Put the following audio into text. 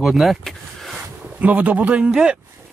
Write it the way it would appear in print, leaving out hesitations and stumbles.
Good neck. Another double dinghy.